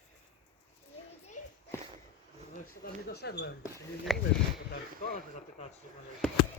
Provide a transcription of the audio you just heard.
No jeszcze tam nie doszedłem. Nie mówię, że zapytałem, tylko ona się zapytała, czy się znaleźli.